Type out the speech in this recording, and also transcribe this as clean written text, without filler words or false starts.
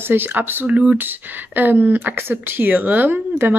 Was ich absolut akzeptiere, wenn man